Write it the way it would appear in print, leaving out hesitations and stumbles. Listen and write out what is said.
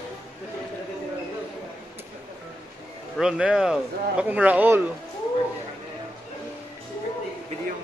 Ronel. Bakong Raul.